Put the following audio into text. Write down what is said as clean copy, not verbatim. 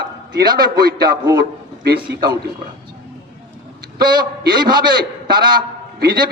93টা vote বেশি counting করা হচ্ছে। তো এইভাবে তারা বিজেপি।